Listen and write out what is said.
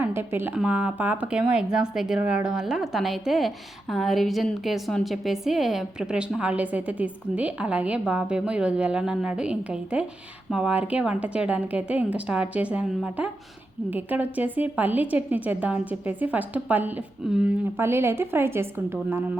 అంటే మా పాపకేమో ఎగ్జామ్స్ దగ్గర రావడం వల్ల తనైతే రివిజన్ కోసం అని చెప్పేసి ప్రిపరేషన్ హాలిడేస్ అయితే తీసుకుంది. అలాగే బాబు ఏమో ఈరోజు వెళ్ళనన్నాడు. ఇంకైతే మా వారికే వంట చేయడానికైతే ఇంకా స్టార్ట్ చేశాను అనమాట. ఇంకెక్కడ వచ్చేసి పల్లీ చట్నీ చేద్దామని చెప్పేసి ఫస్ట్ పల్లీలు అయితే ఫ్రై చేసుకుంటూ ఉన్నాను.